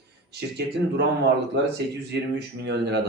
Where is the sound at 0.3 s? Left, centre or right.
Right.